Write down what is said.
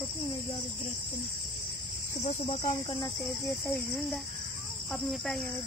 किन्ने ज्यादा दरख्त न। सुबह सुबह कम्म करना सेह्त लेई स्हेई बी होंदा ऐ। अपनियां पैलियां बिच।